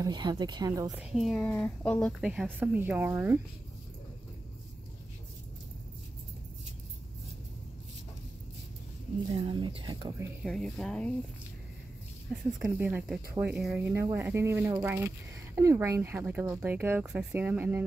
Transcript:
We have the candles here. Oh, look, they have some yarn. And then let me check over here, you guys. This is going to be like their toy area. You know what? I didn't even know Ryan. I knew Ryan had like a little Lego because I seen him. And then